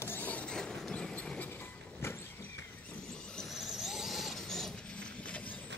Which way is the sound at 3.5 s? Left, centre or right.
Centre.